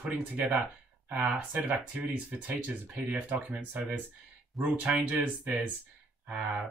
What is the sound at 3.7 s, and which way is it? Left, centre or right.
Speech, right.